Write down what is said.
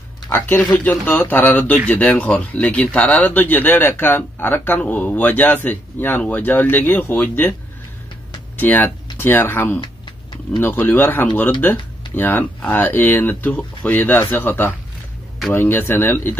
Akér foijjonto taráre dóijje dé en hoór. Lekin taráre dóijje dé eçe ekkán, arekkán waja asé. Yían waja óilde ki hoóidde thiañr ham, nokolibar ham gorédde. Yían enettú hoiyé dé asé hotá. Rohingya channel.